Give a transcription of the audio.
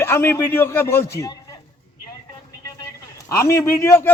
আমি বিডিওকে বলছি, আমি বিডিওকে।